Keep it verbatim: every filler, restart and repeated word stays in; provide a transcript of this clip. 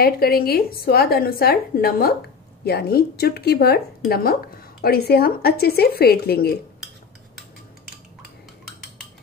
Add करेंगे स्वाद अनुसार नमक, यानी चुटकी भर नमक, और इसे हम अच्छे से फेंट लेंगे।